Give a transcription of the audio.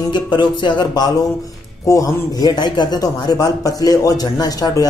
इनके प्रयोग से अगर बालों को हम हेयर डाई करते हैं तो हमारे बाल पतले और झड़ना स्टार्ट हो जाते।